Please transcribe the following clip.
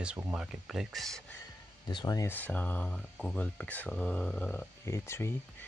Facebook Marketplace. This one is Google Pixel A3.